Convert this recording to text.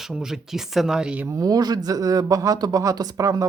Житті сценарії. Можуть багато-багато справ на